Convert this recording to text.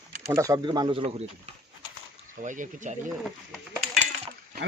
ফোনটা সব দিকে মানুষগুলো ঘুরিয়ে দেবে। সবাইকে একটু চালিয়ে।